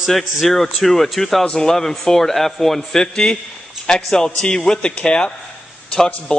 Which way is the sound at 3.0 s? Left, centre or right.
Left.